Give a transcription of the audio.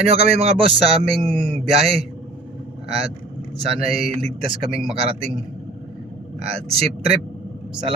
Ano kami mga boss sa aming biyahe at sana ay ligtas kaming makarating at safe trip.